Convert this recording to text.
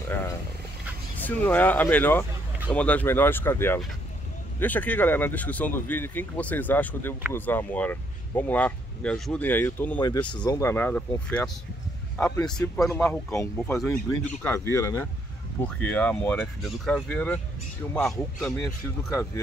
Se não é a melhor, é uma das melhores cadelas. Deixa aqui, galera, na descrição do vídeo quem que vocês acham que eu devo cruzar a Amora. Vamos lá, me ajudem aí, eu tô numa indecisão danada, confesso. A princípio vai no Marrucão, vou fazer um brinde do Caveira, né? Porque a Amora é filha do Caveira e o Marruco também é filho do Caveira.